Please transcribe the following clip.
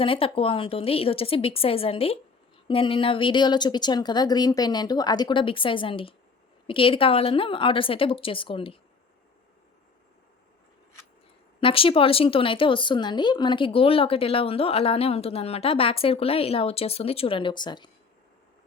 అనేది తక్కువ ఉంటుంది. ఇది వచ్చేసి బిగ్ సైజ్ అండి. నేను నిన్న వీడియోలో చూపించాను కదా గ్రీన్ పెండెంట్, అది కూడా బిగ్ సైజ్ అండి. మీకు ఏది కావాలన్నా ఆర్డర్స్ అయితే బుక్ చేసుకోండి. నక్షి పాలిషింగ్తోనైతే వస్తుందండి. మనకి గోల్డ్ లాకెట్ ఎలా ఉందో అలానే ఉంటుందన్నమాట. బ్యాక్ సైడ్ కూడా ఇలా వచ్చేస్తుంది చూడండి ఒకసారి.